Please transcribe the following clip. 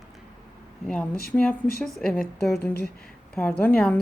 Yanlış mı yapmışız? Evet, dördüncü, pardon, yanlış.